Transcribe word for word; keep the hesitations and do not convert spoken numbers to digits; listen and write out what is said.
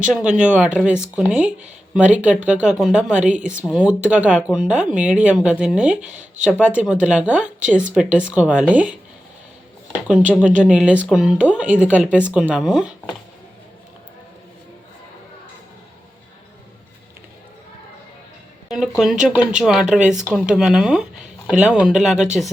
కొంచెం కొంచెం వాటర్ వేసుకుని మరీ గట్టిగా కాకుండా మరీ స్మూత్గా కాకుండా మీడియంగా దీన్ని చపాతీ ముద్దలాగా చేసి పెట్టేసుకోవాలి. కొంచెం కొంచెం నీళ్ళు వేసుకుంటూ ఇది కలిపేసుకుందాము. కొంచెం కొంచెం వాటర్ వేసుకుంటూ మనము ఇలా ఉండలాగా చేసే.